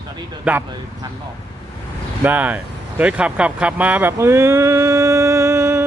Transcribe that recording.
ตอนนี้เดิน ดับ เลยทันบอก ได้ เคยขับขับขับมาแบบเออ